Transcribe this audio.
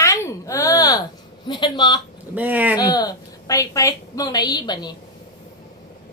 น เออ แม่นบ่ แม่น เออ ไปหม่องใดอีกบัดนี้